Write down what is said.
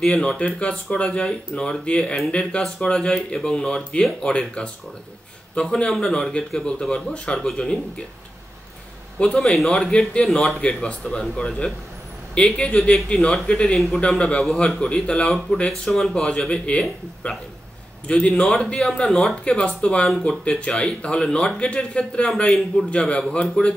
দিয়ে নটের কাজ করা যায়, নর দিয়ে অ্যান্ডের কাজ করা যায় এবং নর দিয়ে অরের কাজ করা যায়। তখনই আমরা নর গেটকে বলতে পারবো সার্বজনীন গেট। প্রথমেই নর গেট দিয়ে not get বাস্তবায়ন করা যাক। এ কে যদি একটি নট গেটের ইনপুট আমরা ব্যবহার করি, তাহলে আউটপুট এক্স সমান পাওয়া যাবে এ প্রাইম। যদি নর দিয়ে আমরা নটকে বাস্তবায়ন করতে চাই, তাহলে নট গেটের ক্ষেত্রে আমরা ইনপুট যা ব্যবহার করে